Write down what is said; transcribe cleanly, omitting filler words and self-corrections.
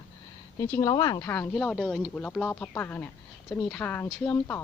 จริงๆ ระหว่างทางที่เราเดินอยู่รอบๆพระปรางเนี่ย จะมีทางเชื่อมต่อ